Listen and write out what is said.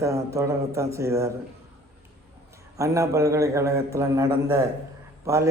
தொடரத்தான் செய்தார். அண்ணா பல்கலைக்கழகத்தில் நடந்த பாலியல்.